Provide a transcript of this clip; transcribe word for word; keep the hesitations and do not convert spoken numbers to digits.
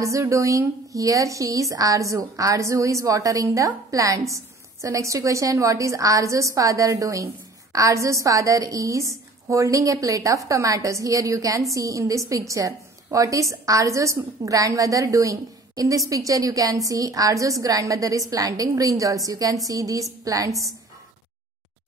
Arzu doing? Here she is Arzu. Arzu is watering the plants. So next question, what is Arzu's father doing? Arzu's father is holding a plate of tomatoes. Here you can see in this picture. What is Arzu's grandmother doing? In this picture you can see Arzu's grandmother is planting brinjals. You can see these plants.